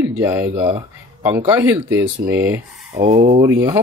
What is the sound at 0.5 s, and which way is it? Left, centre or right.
Speech, centre.